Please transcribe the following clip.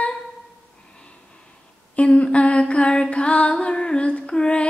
In a car colored gray.